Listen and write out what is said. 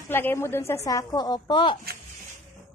Lagay mo dun sa sako, opo.